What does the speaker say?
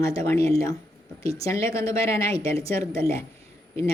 അങ്ങനത്തെ പണിയെല്ലാം. ഇപ്പോൾ കിച്ചണിലേക്കൊന്നും വരാനായിട്ടല്ല, ചെറുതല്ലേ. പിന്നെ.